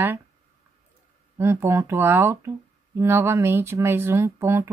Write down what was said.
Um ponto alto e novamente mais um ponto.